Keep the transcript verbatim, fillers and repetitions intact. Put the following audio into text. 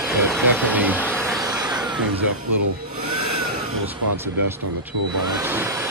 But definitely cleans up little, little spots of dust on the toolbox.